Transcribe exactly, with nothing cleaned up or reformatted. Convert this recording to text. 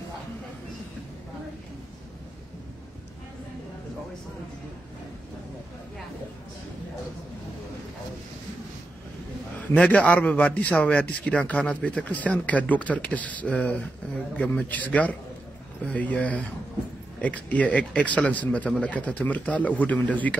ነገ አርብ በአዲስ አበባ የአዲስ ኪዳን ካህናት ቤተክርስቲያን ከዶክተር ቄስ ገመቺስ ጋር የ excellence ን በተመለከተ ትምህርት አለ። እሁድም እንደዚሁ።